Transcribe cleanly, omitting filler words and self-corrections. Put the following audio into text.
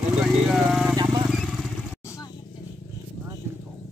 Chấm á.